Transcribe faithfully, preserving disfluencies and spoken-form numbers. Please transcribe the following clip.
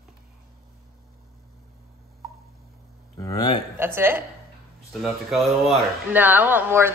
All right. That's it? Just enough to color the water. No, I want more.